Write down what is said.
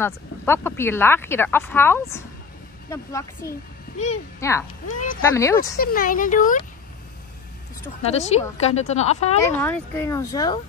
Dat bakpapierlaagje eraf haalt. Dan plakt hij. Nu. Ja, ben benieuwd. De mijne doen. Dat is toch Laat eens zien. Kan je dat er dan afhalen? Kijk man, dit kun je dan zo.